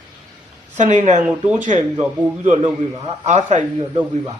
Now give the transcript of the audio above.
စနေနံကိုတိုးချဲ့ပြီးတော့ပို့ပြီးတော့လုပ်ပေးပါအားစိုက်ပြီးတော့လုပ်ပေးပါ။